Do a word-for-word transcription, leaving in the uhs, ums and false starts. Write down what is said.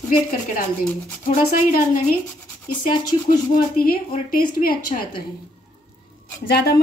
Great करके डाल देंगे। थोड़ा सा ही डालना है, इससे अच्छी खुशबू आती है और टेस्ट भी अच्छा आता है। ज़्यादा।